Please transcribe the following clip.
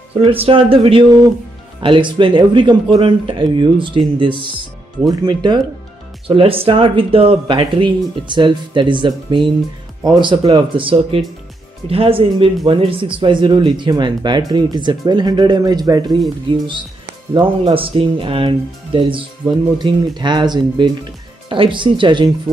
So let's start the video. I'll explain every component I've used in this voltmeter. So let's start with the battery itself, that is the main power supply of the circuit. It has inbuilt 18650 lithium ion battery. It is a 1200 mAh battery. It gives long lasting, and there is one more thing, it has inbuilt Type-C charging.